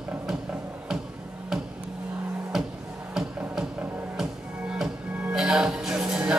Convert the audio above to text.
And I've been drifting.